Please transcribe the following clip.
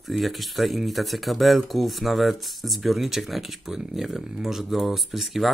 Jakieś tutaj imitacja kabelków, nawet zbiorniczek na jakiś płyn, nie wiem, może do spryskiwacza.